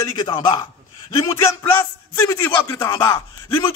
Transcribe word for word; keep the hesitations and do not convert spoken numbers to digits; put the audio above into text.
Li gentan en bas. Li montre une place Dimitri Vorbe gentan en bas. Li.